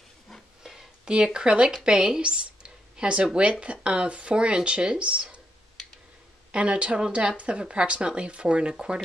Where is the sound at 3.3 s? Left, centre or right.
Right.